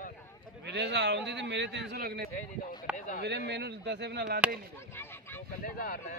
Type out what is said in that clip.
ویرے 1000 ہوندی تے میرے 300 لگنے۔ ویرے، مینوں دسے بنا لاندے ہی نہیں۔ اوہ کلے 1000 لے۔